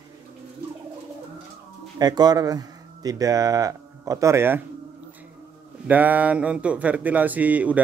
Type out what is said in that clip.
Ekor tidak kotor ya. Dan untuk ventilasi udara.